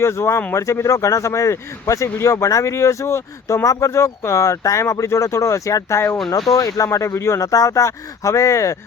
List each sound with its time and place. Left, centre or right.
0.0 s a man's voice: left